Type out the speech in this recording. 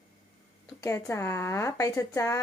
ตุ๊กแกจ๋าไปเถอะจ้า